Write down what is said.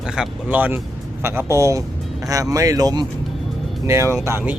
นะครับลอนฝากระโปรงนะฮะไม่ล้ม แนวต่างๆนี่